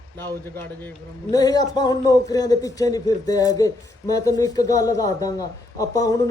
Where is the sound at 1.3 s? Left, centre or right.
Centre.